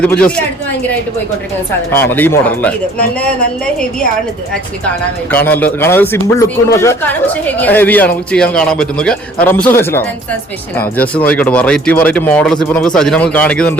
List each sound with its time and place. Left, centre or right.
0.0 s speech: centre
1.9 s speech: centre
5.3 s speech: centre